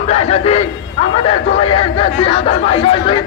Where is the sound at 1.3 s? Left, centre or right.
Centre.